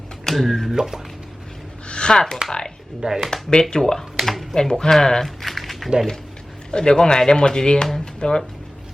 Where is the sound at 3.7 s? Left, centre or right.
Centre.